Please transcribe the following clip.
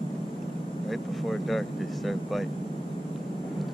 Right before dark, they start biting.